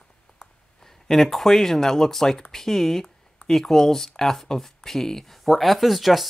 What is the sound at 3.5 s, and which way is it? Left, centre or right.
Speech, centre.